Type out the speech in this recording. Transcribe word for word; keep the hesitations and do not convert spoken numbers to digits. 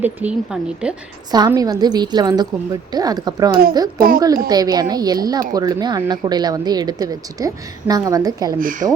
Clean பண்ணிவிட்டு சாமி வந்து வீட்டில் வந்து கும்பிட்டு, அதுக்கப்புறம் வந்து பொங்கலுக்கு தேவையான எல்லா பொருளுமே அன்னக்கூடையில் வந்து எடுத்து வச்சுட்டு நாங்கள் வந்து கிளம்பிட்டோம்.